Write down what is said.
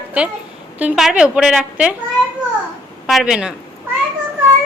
তুমি পারবে উপরে রাখতে? পারবে না।